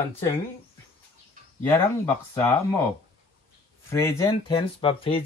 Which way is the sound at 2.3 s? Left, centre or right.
Centre.